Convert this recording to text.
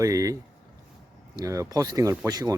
포스팅을 보시고.